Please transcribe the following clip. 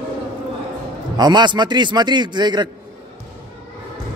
Алмаз, смотри, смотри за игрок.